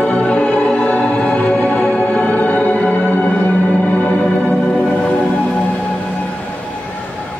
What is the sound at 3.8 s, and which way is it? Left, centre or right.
Music, left.